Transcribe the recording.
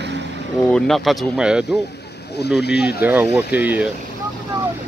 والناقات هما هادو، والوليد ها هو كي.